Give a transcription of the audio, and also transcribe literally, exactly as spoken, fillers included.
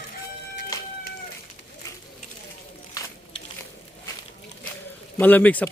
Malamig sa.